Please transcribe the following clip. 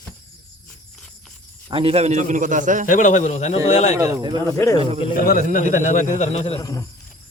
আমি নিভাবে নিলে কোনো কথা আছে? হে বড় ভাই বড় জানো তো এলাই। না দিতা না।